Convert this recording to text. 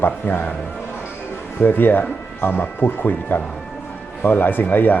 บัติงาน เพื่อที่จะเอามาพูดคุยกัน เพราะหลายสิ่งหลายอย่าง